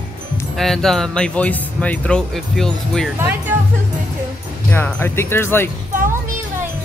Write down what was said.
And my voice, my throat, it feels weird. My throat feels weird too. Yeah, I think there's like... Follow me.